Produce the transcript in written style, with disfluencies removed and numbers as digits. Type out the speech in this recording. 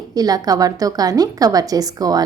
ఇలా కవర్తో కానీ కవర్ చేసుకోవాలి.